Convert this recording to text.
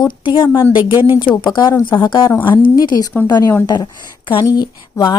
పూర్తిగా మన దగ్గర నుంచి ఉపకారం సహకారం అన్నీ తీసుకుంటూనే ఉంటారు. కానీ